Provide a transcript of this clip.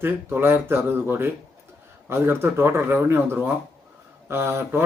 960 கோடி. அதுக்கடுத்து total revenue வந்துடுவோம்.